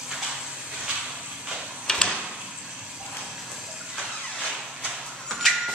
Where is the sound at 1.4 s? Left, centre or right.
Centre.